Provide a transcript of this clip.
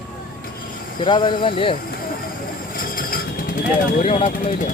ಸಿರಾದಲ್ಲಿ ಇಲ್ಲಿ ಹೋರಿ ಒಣಾಕೊಂಡು ಇಲ್ಲಿ.